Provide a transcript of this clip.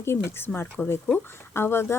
Mix ಮಾಡ್ಕೋಬೇಕು. ಆವಾಗ.